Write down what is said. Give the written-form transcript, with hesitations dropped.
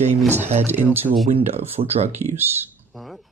Jamie's head into a window for drug use.